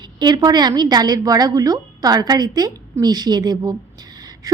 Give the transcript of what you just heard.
এরপরে আমি ডালের বড়াগুলো তরকারিতে মিশিয়ে দেব।